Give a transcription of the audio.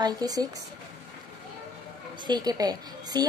Y के 6, सी के पे। सी।